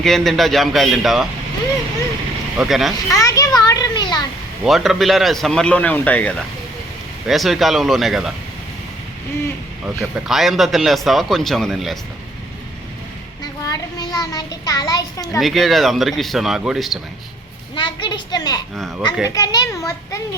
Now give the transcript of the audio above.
ఇంకేం తింటావు? జామకాయలు తింటావా? ఓకేనా? అలాగే water melon. Water melon సమ్మర్లోనే ఉంటాయి కదా, వేసవి కాలంలోనే కదా. ఓకే, కాయంతా తినలేస్తావా, కొంచెం తినలేస్తావా? నాకు వాటర్ మిలాన్ అంటే చాలా ఇష్టం. నీకే కాదు, అందరికీ ఇష్టం, నాకు కూడా ఇష్టమే. నాకు కూడా ఇష్టమే. ఓకే. అందుకనే మొత్తం.